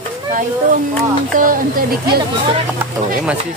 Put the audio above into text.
Nah, itu ente di kieu gitu. Tuh, ini masih.